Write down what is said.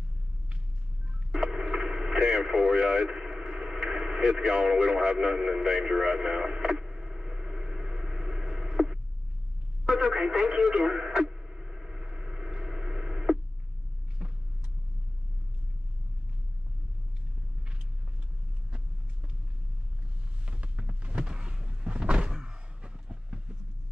10-4, yeah, it's gone. We don't have nothing in danger right now. It's okay. Thank you again.